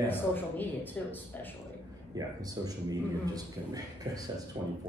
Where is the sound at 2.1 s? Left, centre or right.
Centre.